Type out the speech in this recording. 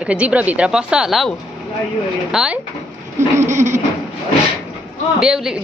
जिब्रोभित्र पस्छ होला हौ है। बेहुली।